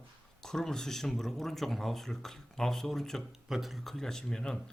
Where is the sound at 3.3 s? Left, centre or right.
Centre.